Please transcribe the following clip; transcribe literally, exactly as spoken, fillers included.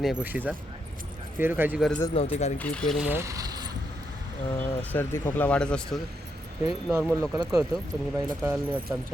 नाही या गोष्टीचा. पेरू खायची गरजच नव्हती, कारण की पेरूमुळं अं, सर्दी खोकला वाढत असतो. ते नॉर्मल लोकांना कळतं, पण ही बाईला कळालं नाही वाटतं आमच्या.